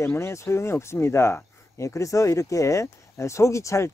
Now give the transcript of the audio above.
때문에 소용이 없습니다. 예, 그래서 이렇게 속이 찰